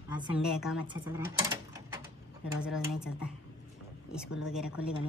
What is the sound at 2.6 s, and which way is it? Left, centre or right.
Speech, centre.